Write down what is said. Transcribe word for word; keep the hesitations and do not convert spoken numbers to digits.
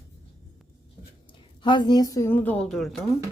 Hazneye suyumu doldurdum.